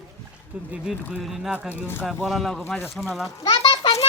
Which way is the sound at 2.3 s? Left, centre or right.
Centre.